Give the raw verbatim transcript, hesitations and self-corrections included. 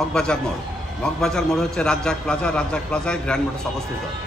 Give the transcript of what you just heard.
মগবাজার মোড়। মগবাজার মোড় হচ্ছে রাজ্জাক প্লাজা, রাজ্জাক প্লাজায় গ্র্যান্ড মোটরস অবস্থিত।